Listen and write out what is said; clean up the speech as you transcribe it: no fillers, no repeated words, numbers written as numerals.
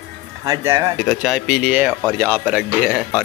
हट जाएगा। तो चाय पी लिए और यहाँ पर रख दिए हैं। और।